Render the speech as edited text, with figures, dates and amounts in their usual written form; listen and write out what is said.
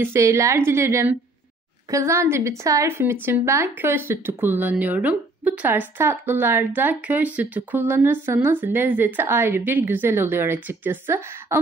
İyi seyirler dilerim. Kazandibi tarifim için ben köy sütü kullanıyorum. Bu tarz tatlılarda köy sütü kullanırsanız lezzeti ayrı bir güzel oluyor açıkçası.